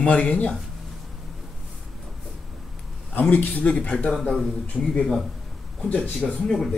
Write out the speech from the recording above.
말이겠냐? 아무리 기술력이 발달한다고 해도 종이배가 혼자 지가 속력을.